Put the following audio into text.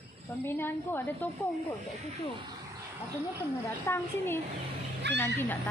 Pembinaan kot, ada tokong kot kat situ. Rasanya pernah datang sini. Tapi nanti nak